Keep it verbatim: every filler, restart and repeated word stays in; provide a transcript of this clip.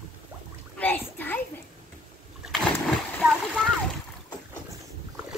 Let's dive it. That was a dive.